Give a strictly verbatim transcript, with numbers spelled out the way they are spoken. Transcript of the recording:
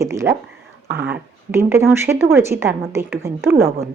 দিলাম। আর ডিমটা যখন সেদ্ধ করেছি তার মধ্যে একটু কিন্তু লবণ।